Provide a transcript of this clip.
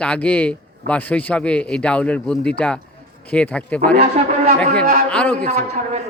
আগে বা শৈশবে এই ডাউলের বুন্দিটা খেয়ে থাকতে পারে। দেখেন আরও কিছু।